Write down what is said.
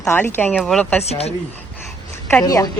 தாளிக்காங்க போல பசிக்கு. கறியா?